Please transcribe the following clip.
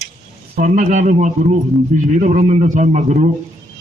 స్వర్ణకారులు మా గురువు, వీరబ్రహ్మేంద్ర స్వామి మా గురువు.